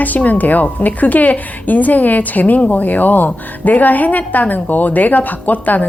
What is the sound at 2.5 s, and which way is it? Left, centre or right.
Speech, left.